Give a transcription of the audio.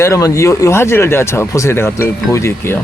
여러분 이 화질을 내가 자, 보세요. 내가 또 보여드릴게요.